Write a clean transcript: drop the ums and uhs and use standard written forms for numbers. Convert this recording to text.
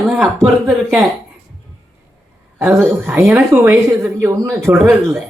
நான் அப்போ இருந்திருக்கேன். அது எனக்கும் வயசு தெரிஞ்ச ஒன்றும் சொல்கிறதில்ல.